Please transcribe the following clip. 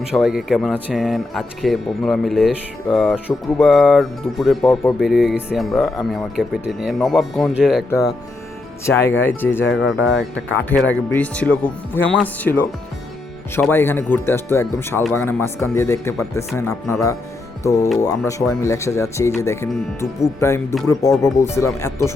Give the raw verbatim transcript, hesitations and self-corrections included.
সবাইকে কেমন আছেন? আজকে বন্ধুরা মিলে শুক্রবার দুপুরের পর পর বেরিয়ে গেছি আমরা, আমি আমার ক্যাপেটে নিয়ে নবাবগঞ্জের একটা জায়গায়, যে জায়গাটা একটা কাঠের আগে ব্রিজ ছিল, খুব ফেমাস ছিল, সবাই এখানে ঘুরতে আসতো। একদম শালবাগানের মাঝখান দিয়ে দেখতে পারতেছেন আপনারা। তো আমরা সবাই মিলে একসাথে যাচ্ছি। এই যে দেখেন দুপুর টাইম, দুপুরের পর পর বলছিলাম এত।